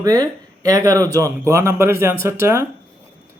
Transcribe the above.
হবে 11 জন। গ নাম্বারের যে অ্যান্সারটা।